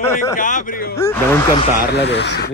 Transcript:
Andiamo a impiantarla adesso.